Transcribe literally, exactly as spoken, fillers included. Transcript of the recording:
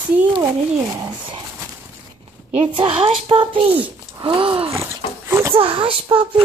See what it is. It's a hush puppy. Oh, it's a hush puppy.